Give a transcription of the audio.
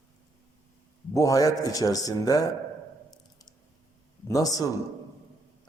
Bu hayat içerisinde nasıl